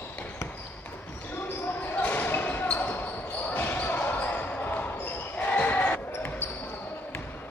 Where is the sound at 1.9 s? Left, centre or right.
Left.